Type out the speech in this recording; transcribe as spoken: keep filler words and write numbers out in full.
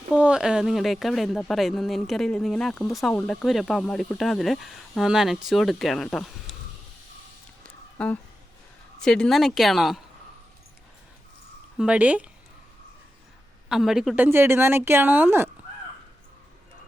അപ്പോൾ നിങ്ങളുടെയൊക്കെ അവിടെ എന്താ പറയുന്നതെന്ന് എനിക്കറിയില്ല. ഇതിങ്ങനെ ആക്കുമ്പോൾ സൗണ്ടൊക്കെ വരും. അപ്പോൾ അമ്പാടിക്കുട്ടൻ അതിൽ നനച്ചു കൊടുക്കുകയാണ് കേട്ടോ. ആ ചെടി നനയ്ക്കാണോ അമ്പാടി? അമ്പാടിക്കുട്ടൻ ചെടി നനയ്ക്കാണോന്ന്?